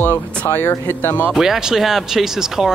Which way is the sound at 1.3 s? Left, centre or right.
Centre.